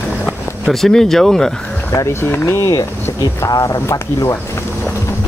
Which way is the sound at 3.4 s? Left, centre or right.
Left.